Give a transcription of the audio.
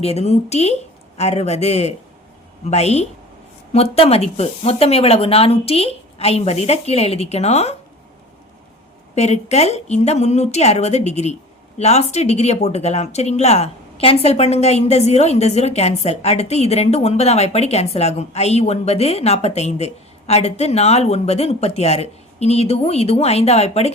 முடியாது. 160 பை மொத்த மதிப்பு. மொத்தம் எவ்வளவு? 450. இதை கீழே எழுதிக்கணும். பெருக்கல் இந்த 360 டிகிரி. லாஸ்ட் டிகிரியை போட்டுக்கலாம், சரிங்களா? கேன்சல் பண்ணுங்க. இந்த ஜீரோ, இந்த ஜீரோ கேன்சல். அடுத்து இது ரெண்டு ஒன்பதாம் வாய்ப்பாடு கேன்சல் ஆகும். ஐ 9 45. அடுத்து 4 9 36. இனி இதுவும் இதுவும் ஐந்தாம் வாய்ப்பாடு.